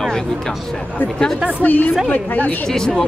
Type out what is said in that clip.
We can't say that. Because that's what you're saying. It isn't what